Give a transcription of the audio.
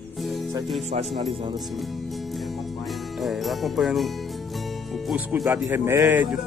Sabe que ele faz sinalizando assim. Ele acompanha, né? É, vai acompanhando os cuidados de remédio.